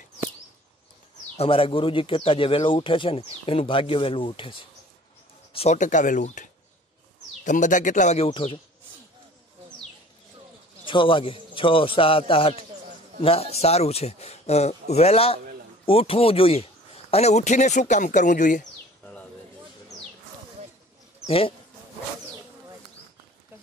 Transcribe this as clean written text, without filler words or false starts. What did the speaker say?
અમારા ગુરુજી કહેતા, જે વહેલો ઉઠે છે ને એનું ભાગ્ય વહેલું ઉઠે છે, 100% વહેલું ઉઠે. તમે બધા કેટલા વાગે ઉઠો છો? 6 વાગે, 6, 7, 8. ના, સારું છે. વહેલા ઉઠવું જોઈએ. અને ઉઠીને શું કામ કરવું જોઈએ? હે?